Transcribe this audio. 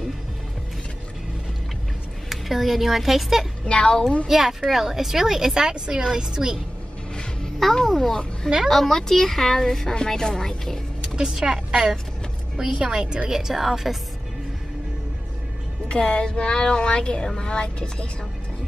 It's really good. You want to taste it? No. Yeah, for real. It's actually really sweet. No. No? What do you have if I don't like it? Just try it. Oh. Well, you can wait till we get to the office. Because when I don't like it, I like to taste something.